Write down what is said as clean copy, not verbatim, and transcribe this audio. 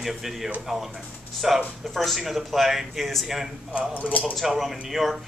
A video element. So the first scene of the play is in a little hotel room in New York.